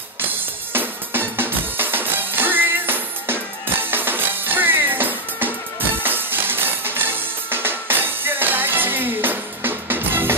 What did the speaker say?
Breathe. Breathe. Feeling like cheese.